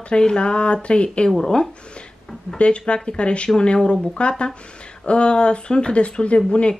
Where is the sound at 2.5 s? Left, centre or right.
Left.